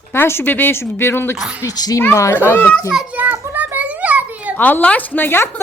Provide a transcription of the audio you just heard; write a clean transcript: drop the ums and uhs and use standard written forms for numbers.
Ben şu bebeğe şu biberondaki sütü içireyim bari. Al bakayım. Ya buna benim yapayım. Allah aşkına yat.